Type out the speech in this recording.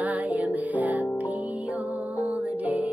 I am happy all the day.